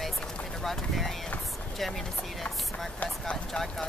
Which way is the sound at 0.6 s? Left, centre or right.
Centre.